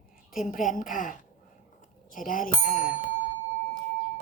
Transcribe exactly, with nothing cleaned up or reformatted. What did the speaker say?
Temperance ค่ะ ใช้ได้เลยค่ะ